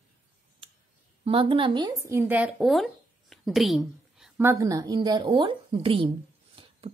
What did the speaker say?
Magna means in their own dream. Magna, in their own dream.